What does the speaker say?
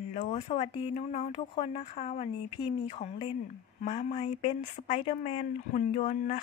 โลสวัสดีน้องๆทุกคนนะคะ วันนี้พี่มีของเล่นมาใหม่เป็นสไปเดอร์แมนหุ่นยนต์นะ